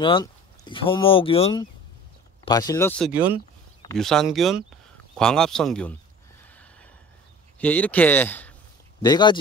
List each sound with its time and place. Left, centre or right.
0.0 s speech: centre
6.5 s a sound: centre
7.5 s speech: centre